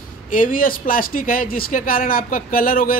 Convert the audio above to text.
ABS plastic है, जिसके कारण आपका कलर वगैरह।